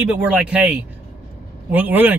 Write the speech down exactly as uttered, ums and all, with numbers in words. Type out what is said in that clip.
But we're like, hey, we're, we're gonna.